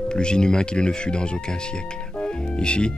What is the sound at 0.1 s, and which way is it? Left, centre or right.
Speech, left.